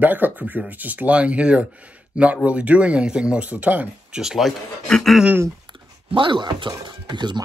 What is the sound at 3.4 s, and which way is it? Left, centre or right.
Speech, right.